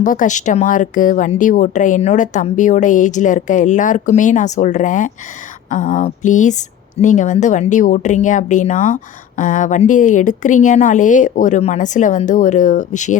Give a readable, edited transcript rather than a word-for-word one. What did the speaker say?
ரொம்ப கஷ்டமாக இருக்குது. வண்டி ஓட்டுற என்னோடய தம்பியோட ஏஜில் இருக்க எல்லாருக்குமே நான் சொல்கிறேன், ப்ளீஸ் நீங்கள் வந்து வண்டி ஓட்டுறீங்க அப்படின்னா, வண்டியை எடுக்கிறீங்கனாலே ஒரு மனசில் வந்து ஒரு விஷயம்.